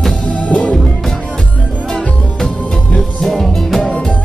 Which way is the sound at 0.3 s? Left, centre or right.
Left.